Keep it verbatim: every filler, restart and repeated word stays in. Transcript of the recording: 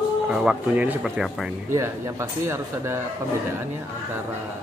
Waktunya ini seperti apa ini? Iya, yang pasti harus ada pembedaan ya antara.